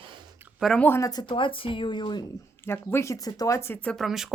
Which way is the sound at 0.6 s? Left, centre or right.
Centre.